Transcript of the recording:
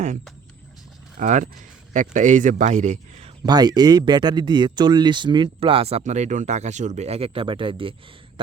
আর একটা এই যে বাইরে। ভাই, এই ব্যাটারি দিয়ে 40 মিনিট প্লাস আপনার এই ড্রোনটা আকাশে উঠবে এক একটা ব্যাটারি দিয়ে।